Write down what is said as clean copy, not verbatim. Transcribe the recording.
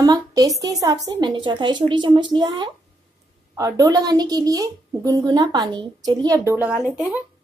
नमक टेस्ट के हिसाब से मैंने चौथाई छोटी चम्मच लिया है। और डो लगाने के लिए गुनगुना पानी। चलिए अब डो लगा लेते हैं।